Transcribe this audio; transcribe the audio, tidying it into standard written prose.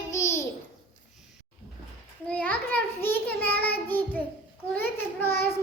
Дід. Ну як же в світі не радіти, коли ти про.